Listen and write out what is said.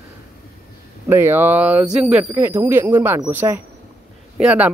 Để riêng biệt với cái hệ thống điện nguyên bản của xe. Nghĩa là đảm.